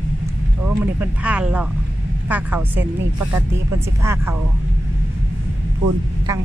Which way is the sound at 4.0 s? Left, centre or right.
Centre.